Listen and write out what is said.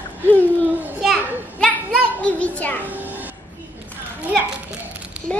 Yeah, let give it. Yeah.